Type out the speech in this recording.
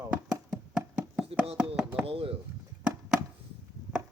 Ти багато навалив.